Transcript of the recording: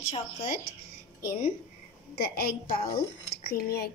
Chocolate in the egg bowl, the creamy egg.